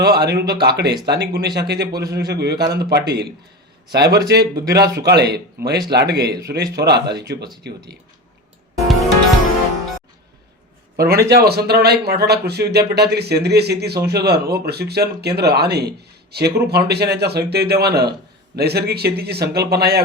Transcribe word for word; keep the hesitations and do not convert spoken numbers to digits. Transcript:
अनिरुद्ध काकडे, स्थानिक गुन्हे शाखेचे पोलीस निरीक्षक विवेकानंद पाटील, सायबरचे बुद्धिराज सुकाळे, महेश लांडगे, सुरेश थोरात आदींची उपस्थिती होती. परभणीच्या वसंतराव नाईक मराठवाडा कृषी विद्यापीठातील सेंद्रिय शेती संशोधन व प्रशिक्षण केंद्र आणि शेकरू फाउंडेशन यांच्या संयुक्त विद्यमानं नैसर्गिक शेतीची संकल्पना या.